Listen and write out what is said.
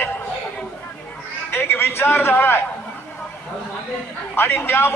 एक विचारधारा आहे आणि त्या.